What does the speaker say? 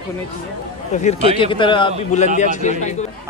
होने चाहिए। तो फिर केके की तरह आप भी बुलंदियाँ छुएंगे।